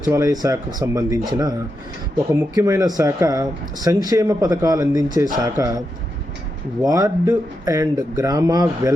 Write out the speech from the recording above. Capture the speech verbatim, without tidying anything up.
సచివాలయ శాఖకు సంబంధించిన ఒక ముఖ్యమైన శాఖ, సంక్షేమ పథకాలు అందించే శాఖ, వార్డు అండ్ గ్రామ వెల్.